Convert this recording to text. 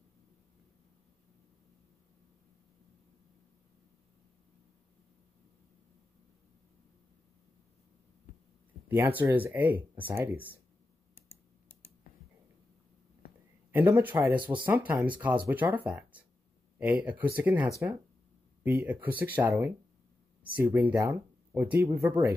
The answer is A, ascites. Endometritis will sometimes cause which artifact? A, acoustic enhancement, B, acoustic shadowing, C, ring down, or D, reverberation.